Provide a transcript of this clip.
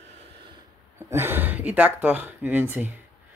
I tak to mniej więcej.